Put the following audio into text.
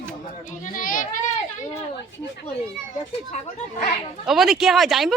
ও বৌদি কে হয়? জাইবু?